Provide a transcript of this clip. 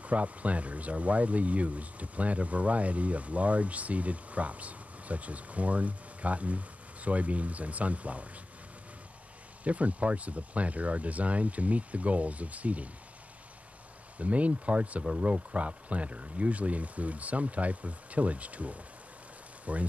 Crop planters are widely used to plant a variety of large seeded crops, such as corn, cotton, soybeans, and sunflowers. Different parts of the planter are designed to meet the goals of seeding. The main parts of a row crop planter usually include some type of tillage tool. For